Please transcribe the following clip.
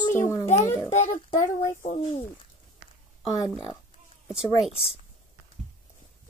The one I'm gonna do. Better wait for me. No. It's a race.